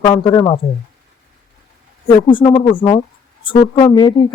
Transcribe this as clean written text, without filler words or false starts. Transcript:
প্রান্তরের মাঠে। 21 নম্বর প্রশ্ন, ছোট্ট মেয়েটির